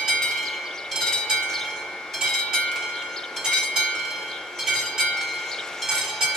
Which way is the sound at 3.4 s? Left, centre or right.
Left.